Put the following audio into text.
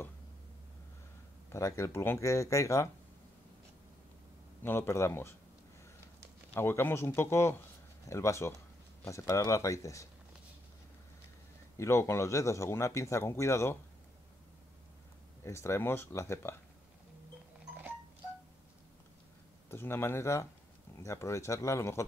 Para que el pulgón que caiga no lo perdamos. Ahuecamos un poco el vaso para separar las raíces. Y luego con los dedos o con una pinza con cuidado extraemos la cepa. Esta es una manera de aprovecharla lo mejor.